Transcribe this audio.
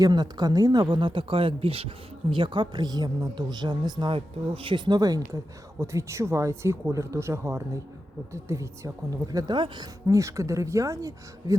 Приємна тканина, вона така, як більш м'яка, приємна дуже. Не знаю, щось новеньке. От відчувається, і колір дуже гарний. От дивіться, як воно виглядає. Ніжки дерев'яні. Він